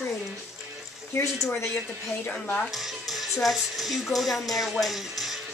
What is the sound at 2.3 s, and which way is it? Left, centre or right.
Speech, centre.